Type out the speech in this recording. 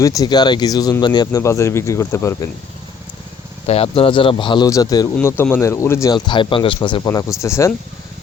2 থেকে 2.5 কেজি ওজন বানিয়ে আপনি বাজারে বিক্রি করতে পারবেন। তাই আপনারা যারা ভালো জাতের উন্নত মানের অরিজিনাল থাই পাঙ্গাস মাছের পোনা খুঁজতেছেন,